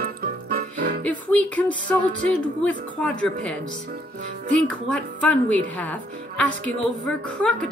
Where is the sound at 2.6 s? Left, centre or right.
Centre.